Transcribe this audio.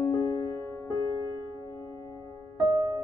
(no speech)